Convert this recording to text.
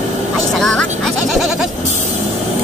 Ay, salamat. Ay, ay, ay, ay, ay.